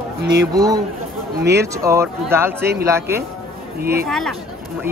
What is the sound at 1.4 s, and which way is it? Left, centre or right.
Speech, right.